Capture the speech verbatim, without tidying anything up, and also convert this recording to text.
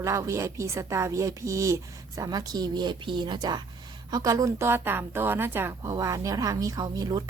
ลาว วี ไอ พี สตาร์ วี ไอ พี สามัคคี วี ไอ พี เนาะจ้ะเฮาก็รุ่นต่อตามต่อเนาะจ้ะเพราะว่าแนวทางมีเขามีรุด